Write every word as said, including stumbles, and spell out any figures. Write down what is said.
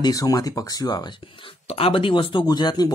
દેશોમાંથી પક્ષીઓ આવે છે. તો આ બધી વસ્તુઓ ગુજરાતની.